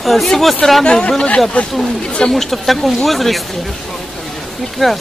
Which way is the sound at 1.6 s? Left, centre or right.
Left.